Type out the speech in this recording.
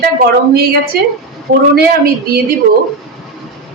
এটা গরম হয়ে গেছে, ফোড়নে আমি দিয়ে দিব।